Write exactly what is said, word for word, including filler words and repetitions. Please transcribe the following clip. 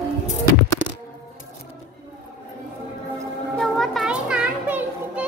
ಯವ್ವ ತಾಯಿ, ನಾನು ಬೀಳ್ತಿದ್ದೆ.